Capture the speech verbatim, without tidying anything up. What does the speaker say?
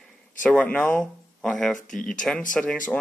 So right now I have the E ten settings on.